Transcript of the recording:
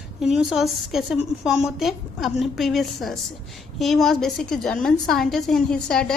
New cells कैसे form होते हैं? अपने प्रीवियस सेल्स से। He was basically German scientist and he said.